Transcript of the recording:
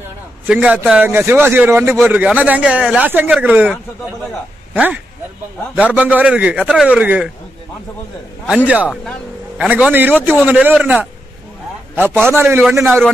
இங்க சிவகாசி ஒரு வண்டி போயிட்டு இருக்கு. ஆனா எங்க லாஸ்ட் எங்க இருக்கிறது? தர்பங்கா வரை இருக்கு. எத்தனை டெலிவரி இருக்கு? 5? எனக்கு வந்து 23 டெலிவரிண்ணா. 14 வீல் வண்டி. நான் ஒரு.